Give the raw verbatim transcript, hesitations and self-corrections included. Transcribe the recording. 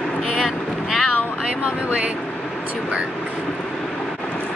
And now I am on my way to work.